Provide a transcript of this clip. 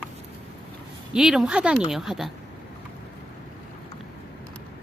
얘 이름 화단이에요. 화단.